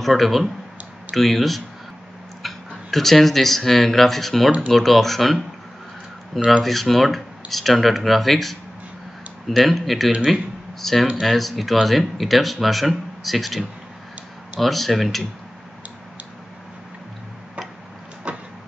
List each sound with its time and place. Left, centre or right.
0.0 s speech: centre
6.6 s speech: centre
9.7 s speech: centre
18.3 s vehicle: right